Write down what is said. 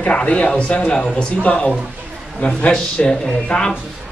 عادية أو سهلة أو بسيطة أو ما فيهاش تعب.